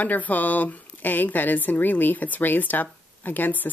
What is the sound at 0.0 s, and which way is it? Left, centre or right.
Speech, left.